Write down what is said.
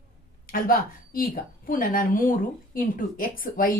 ಅಲ್ವಾ? ಈಗ ಪುನಃ ನಾನು 3 into X Y.